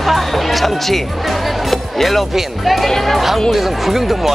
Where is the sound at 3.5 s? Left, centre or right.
Centre.